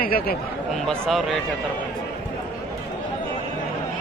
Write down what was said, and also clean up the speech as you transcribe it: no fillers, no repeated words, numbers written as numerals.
9,000 rate ಹೇಳ್ತಾರೆ friends.